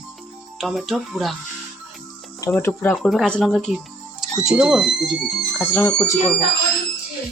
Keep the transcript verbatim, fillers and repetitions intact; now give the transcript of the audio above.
Tomato পোড়া, tomato পোড়া করবে। কাঁচা লঙ্কা কি কুচি দেবো? কাঁচা লঙ্কা কুচি করবো।